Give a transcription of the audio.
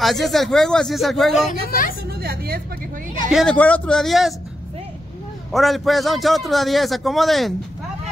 Así es el juego, así es el juego. Uno de a 10 para que juegue. ¿Quiere jugar otro de a 10? Sí. Órale pues, vamos a echar otro de a 10, acomoden.